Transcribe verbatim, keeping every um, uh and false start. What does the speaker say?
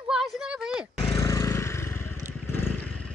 बुवा आइसिन भाइ।